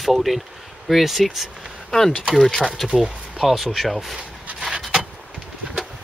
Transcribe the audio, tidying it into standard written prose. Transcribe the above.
Folding rear seats and your retractable parcel shelf.